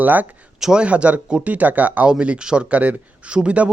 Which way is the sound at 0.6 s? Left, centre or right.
Centre.